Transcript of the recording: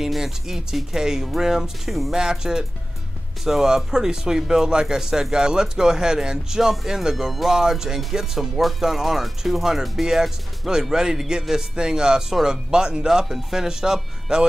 Inch ETK rims to match it. So a pretty sweet build, like I said, guys. Let's go ahead and jump in the garage and get some work done on our 200BX. Really ready to get this thing sort of buttoned up and finished up. That way